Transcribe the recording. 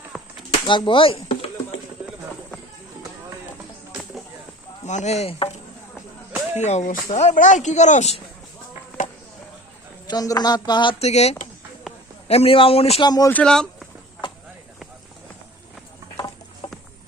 রাখবো। ওই মানে কি অবস্থা, এই বেড়াই কি করস? চন্দ্রনাথ পাহাড় থেকে এমনি মামুন ইসলাম বলছিলাম।